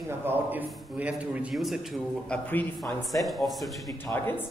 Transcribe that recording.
About if we have to reduce it to a predefined set of strategic targets.